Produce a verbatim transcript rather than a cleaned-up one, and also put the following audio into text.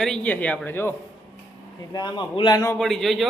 કરી ગયા છીએ આપણે, જો. એટલે આમાં ભૂલા ન પડી જોઈજો.